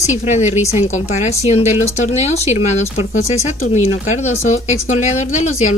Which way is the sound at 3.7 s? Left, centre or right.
Left.